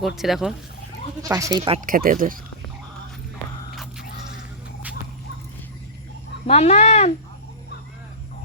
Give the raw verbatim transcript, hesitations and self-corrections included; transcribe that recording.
করছে দেখো, পাশেই পাট খেতে এদের। মামা।